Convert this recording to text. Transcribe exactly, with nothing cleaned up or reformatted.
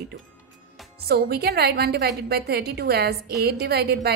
So we can write one divided by thirty-two as eight divided by